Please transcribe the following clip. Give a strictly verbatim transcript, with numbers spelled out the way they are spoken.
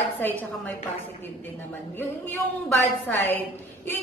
Side tsaka may positive din naman. Yung, yung bad side, yun.